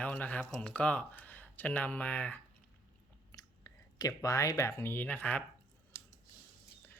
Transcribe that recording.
นะครับ ผมก็ จะนำมา เก็บไว้แบบนี้นะครับ